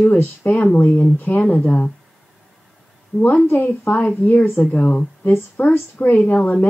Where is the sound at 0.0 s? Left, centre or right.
Left.